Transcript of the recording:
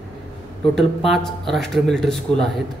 Total 5 राष्ट्रीय military school आहेत.